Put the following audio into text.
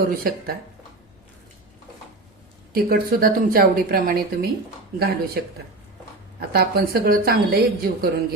करू शकता. तिखटसुद्धा तुमच्या आवडीप्रमाणे तुम्ही घालू शकता. आता आपण सगळं चांगलं एकजीव करून घेऊ.